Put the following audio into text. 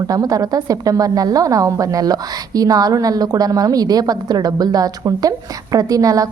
తర్వాత సెప్టెంబర్ నెలలో, నవంబర్ నెలలో, ఈ 4 నెలలు కూడా మనం ఇదే పద్ధతిలో డబ్బులు దాచుకుంటే ప్రతి నెల.